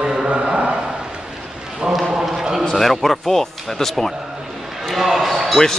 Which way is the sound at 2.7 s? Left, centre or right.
Centre.